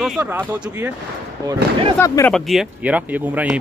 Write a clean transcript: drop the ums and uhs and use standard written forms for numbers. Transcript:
दोस्तों रात हो चुकी है और मेरे साथ मेरा बग्गी है, ये रहा, ये घूम रहा है यहीं।